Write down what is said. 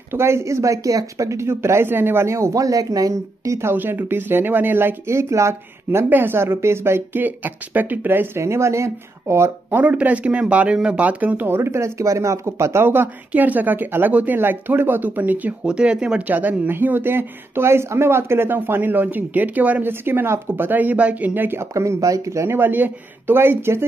तो गाइस इस बाइक के एक्सपेक्टेड जो प्राइस रहने वाले हैं वो 1,90,000 रुपीज़ रहने वाले हैं, लाइक 1,90,000 रुपये इस बाइक के एक्सपेक्टेड प्राइस रहने वाले हैं। और on road price के मैं बारे में बात करूं तो on road price के बारे में आपको पता होगा कि हर जगह के अलग होते हैं, लाइक थोड़े बहुत ऊपर नीचे होते रहते हैं बट ज़्यादा नहीं होते हैं। तो गाइस अब मैं बात कर लेता हूं final launching date के बारे में। जैसे कि मैंने आपको बताया ये बाइक इंडिया की अपकमिंग बाइक रहने वाली है। तो गाइस जैसे